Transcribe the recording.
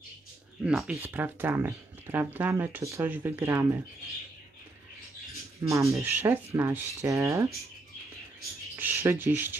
No i sprawdzamy. Sprawdzamy, czy coś wygramy. Mamy 16, 30.